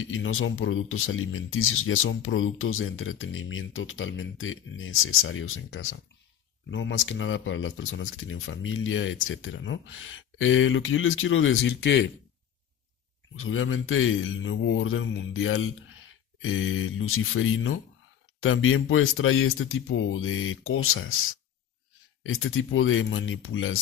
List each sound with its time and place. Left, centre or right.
0.0 s speech: left
13.4 s speech: left
22.2 s speech: left